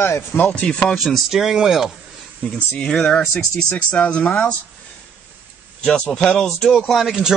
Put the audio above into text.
Multi-function steering wheel. You can see here there are 66,000 miles. Adjustable pedals, dual climate control.